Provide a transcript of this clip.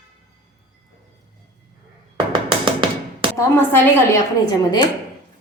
आता मसाले घालूया आपण ह्याच्यामध्ये.